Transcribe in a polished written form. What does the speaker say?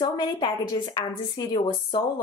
So many packages, and this video was so